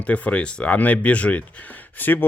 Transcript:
Антифриз, а не біжить. Всі.